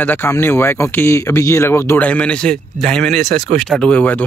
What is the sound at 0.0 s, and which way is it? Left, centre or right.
Speech, centre.